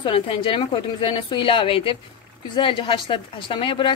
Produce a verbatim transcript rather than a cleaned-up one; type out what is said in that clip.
Sonra tencereme koydum. Üzerine su ilave edip güzelce haşla, haşlamaya bıraktım.